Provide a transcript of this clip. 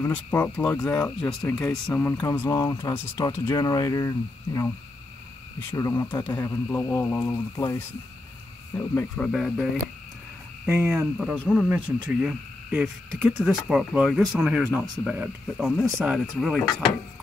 The spark plugs out just in case someone comes along, tries to start the generator, and you know, you sure don't want that to happen, blow oil all over the place. That would make for a bad day. But I was going to mention to you, if to get to this spark plug, this one here is not so bad, but on this side it's really tight.